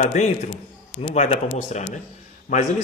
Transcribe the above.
Dentro, não vai dar para mostrar, né? Mas ele